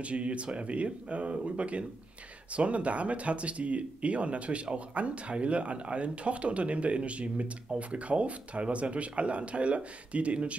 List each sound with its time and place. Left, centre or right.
0.0 s speech: right